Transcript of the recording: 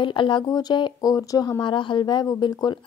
अलग हो जाए और जो हमारा हलवा है वो बिल्कुल।